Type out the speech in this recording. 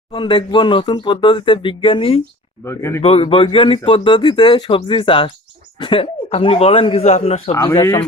এখন দেখবো নতুন পদ্ধতিতে বৈজ্ঞানিক পদ্ধতিতে সবজি চাষ। আপনি বলেন কিছু আপনার সবজি চাষ। আমি।